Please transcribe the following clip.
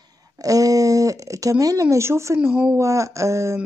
كمان لما يشوف ان هو.